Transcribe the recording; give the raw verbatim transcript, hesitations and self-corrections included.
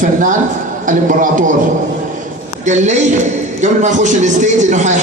الفنان الإمبراطور قال لي قبل ما يخش ال stage انه.